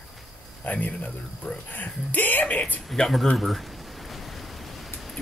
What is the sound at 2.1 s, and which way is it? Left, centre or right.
Speech, left.